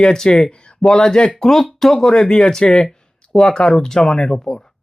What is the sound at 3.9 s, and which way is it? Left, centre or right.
Speech, left.